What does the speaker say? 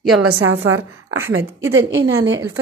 يلا سافر أحمد. إذا هنا.